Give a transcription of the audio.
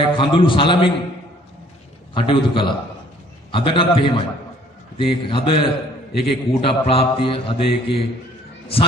කඳුළු සලමින් කටයුතු කළා. අදටත් එහෙමයි. ඉතින් අද ඒකේ කූට ප්‍රාප්තිය, අද ඒකේ.